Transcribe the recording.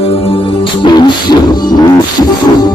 Spesial Music from.